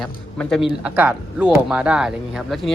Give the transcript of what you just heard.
มันจะมีอากาศรั่วออกมาได้อะไรอย่างเงี้ยครับแล้วทีนี้